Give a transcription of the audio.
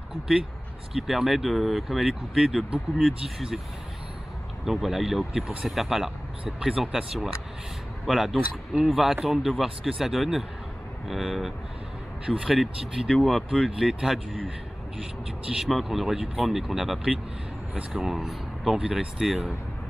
Coupée, ce qui permet de, comme elle est coupée, de beaucoup mieux diffuser. Donc voilà, il a opté pour cet appât-là, cette présentation-là. Voilà, donc on va attendre de voir ce que ça donne. Je vous ferai des petites vidéos un peu de l'état du petit chemin qu'on aurait dû prendre mais qu'on n'a pas pris, parce qu'on n'a pas envie de rester.